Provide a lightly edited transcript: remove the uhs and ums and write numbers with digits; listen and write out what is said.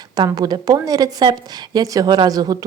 Там буде повний рецепт. Я цього разу готую.